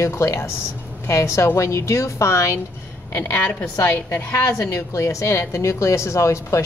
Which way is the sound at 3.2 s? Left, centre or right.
Left.